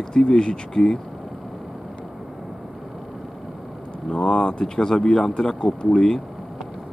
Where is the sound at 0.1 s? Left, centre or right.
Left.